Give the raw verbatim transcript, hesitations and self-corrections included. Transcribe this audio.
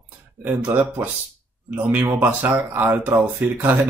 Entonces, pues lo mismo pasa al traducir cadenas.